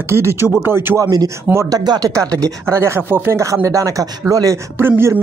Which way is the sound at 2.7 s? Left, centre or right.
Right.